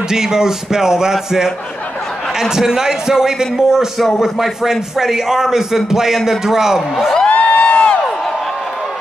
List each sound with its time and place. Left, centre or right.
0.1 s speech: centre
2.5 s speech: centre
7.2 s a sound: left